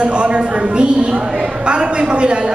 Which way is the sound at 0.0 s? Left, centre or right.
Right.